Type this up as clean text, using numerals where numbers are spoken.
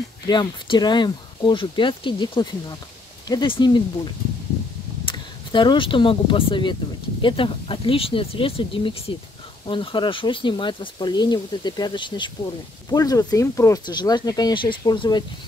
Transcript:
Прям втираем кожу пятки диклофенак. Это снимет боль. Второе, что могу посоветовать, это отличное средство димексид. Он хорошо снимает воспаление вот этой пяточной шпоры. Пользоваться им просто. Желательно, конечно, использовать.